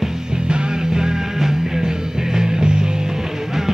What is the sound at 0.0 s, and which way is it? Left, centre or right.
Music, right.